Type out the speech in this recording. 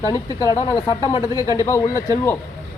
தனித்து கலடம் நாங்கள் சட்டமன்றத்துக்கு கண்டிப்பாக உள்ளே செல்வோம்.